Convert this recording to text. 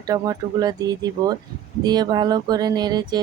টমেটোগুলো দিয়ে দিব, দিয়ে ভালো করে নেড়ে।